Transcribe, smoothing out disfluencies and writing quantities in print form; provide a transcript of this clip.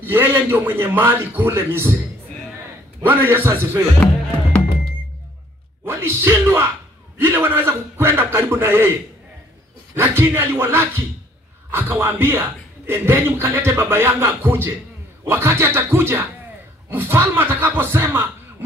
Yeye ndio mwenye mali kule Misri. Bwana Yesu asifiwe. Walishindwa ile wanaweza kwenda karibu na yeye, lakini aliwalaki akawaambia, endeni mkalete baba yangu akuje. Wakati atakuja, mfalme atakaposema.